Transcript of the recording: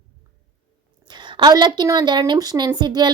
ಅವಲಕ್ಕಿನೂ ಒಂದು 2 ನಿಮಿಷ ನೆನೆಸಿದ್ವಿ.